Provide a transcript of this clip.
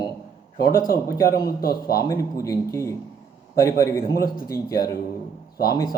షోడశ ఉపచారములతో స్వామిని పూజించి పరిపరి విధములు స్తుతించారు. స్వామి.